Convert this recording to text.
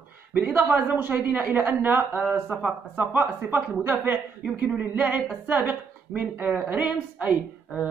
بالإضافة أعزائي المشاهدين إلى أن صفات المدافع يمكن للاعب السابق من ريمس أي.